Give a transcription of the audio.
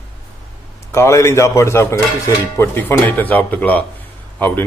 காலையிலையும் சாப்பாடு சாப்பிட்டங்காட்டி சரி இப்போ டிஃபன் ஐட்டம் சாப்பிட்டுக்கலாம் அப்படின்னு.